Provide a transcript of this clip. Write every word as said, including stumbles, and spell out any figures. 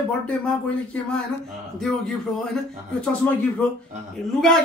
बर्थडेमा, कोहीले केमा होइन, दिएको गिफ्ट हो होइन। यो चस्मा गिफ्ट हो, यो लुगा।